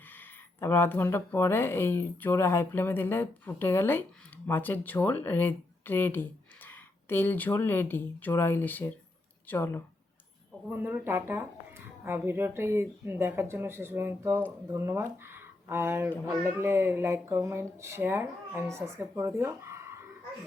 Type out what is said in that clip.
তারপর আধ ঘন্টা পরে এই জোরে হাই ফ্লেমে দিলে ফুটে গেলেই মাছের ঝোল রেডি, তেল ঝোল রেডি জোড়া ইলিশের। চলো ওকে বন্ধুরা, টাটা। আর ভিডিওটাই দেখার জন্য শেষ পর্যন্ত ধন্যবাদ। আর ভালো লাগলে like, comment, share and subscribe করে দিও।